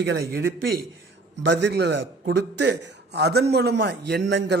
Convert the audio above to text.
எழுப்பி பதில்களை கொடுத்து அதன் மூலமாக எண்ணங்களை.